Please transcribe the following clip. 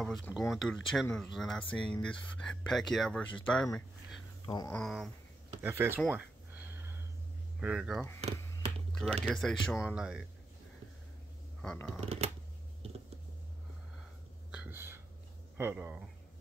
I was going through the channels and I seen this Pacquiao versus Thurman on FS1. Here we go. Cause I guess they showing like, hold on. Cause, hold on.